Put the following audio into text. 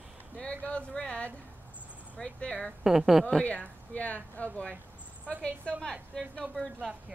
There goes Red. Right there. Oh yeah, yeah, oh boy. Okay, so much. There's no bird left here.